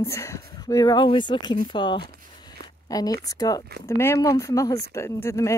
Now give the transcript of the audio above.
We were always looking for, and it's got the main one for my husband and the main